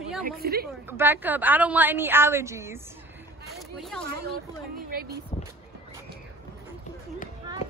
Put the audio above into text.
Back up. I don't want any allergies. What do y'all want me for? Rabies.